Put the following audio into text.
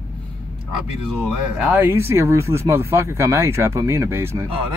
I beat his little ass. You see a ruthless motherfucker come out, you try to put me in the basement. Oh,